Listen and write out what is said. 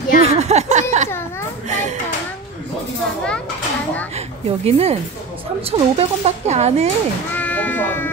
야, 7,000원, 8,000원, 9,000원, 10,000원. 여기는 3,500원밖에 안 해.